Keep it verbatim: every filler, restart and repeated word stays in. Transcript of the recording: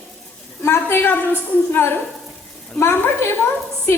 మా అత్తయ్య గారు చూసుకుంటున్నారు. మా అమ్మకేమో.